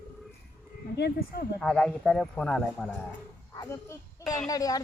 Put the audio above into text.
मग यांच्या सोबत. अगं, हिताला फोन आलाय मला. अगं ती नडी.